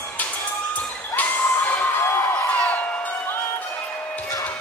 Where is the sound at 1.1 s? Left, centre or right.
Left.